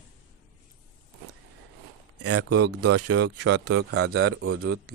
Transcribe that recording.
একক, দশক, শতক, হাজার, অযুত।